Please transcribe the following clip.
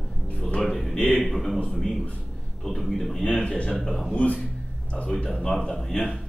Difusor de Rio Negro, programa aos domingos, todo domingo de manhã, viajando pela música, das 8 às 9 da manhã.